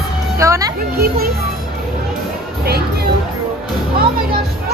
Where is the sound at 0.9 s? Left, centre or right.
Right.